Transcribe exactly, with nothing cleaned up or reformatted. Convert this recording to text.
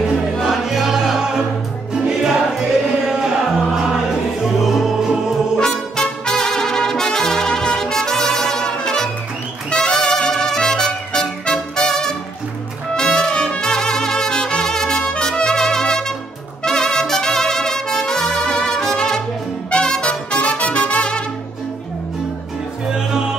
Mañana, mira que ya amaneció.